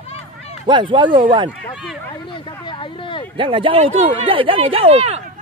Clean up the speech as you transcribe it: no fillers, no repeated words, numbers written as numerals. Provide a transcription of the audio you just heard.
Wan, suara Wan. Syafiq, Airin, Syafiq, Airin. Jangan jauh tu. Jangan jauh.